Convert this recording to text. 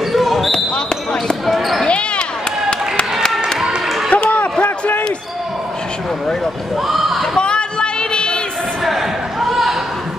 Off the mic. Yeah! Come on, Praxis! She should went right up there. Come on, ladies!